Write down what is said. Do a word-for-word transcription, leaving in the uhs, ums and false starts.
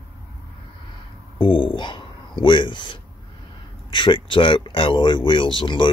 Ooh, with tricked out alloy wheels and low